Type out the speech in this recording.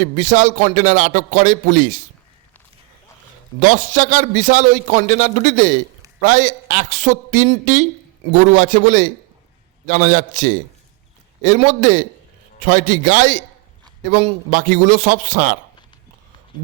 বিশাল container আটক করে police. 10 চাকার বিশাল ওই কন্টেনার দুটিতে প্রায় 103টি গরু আছে বলে জানা যাচ্ছে। এর মধ্যে 6টি গাই এবং বাকিগুলো সব ষাঁড়।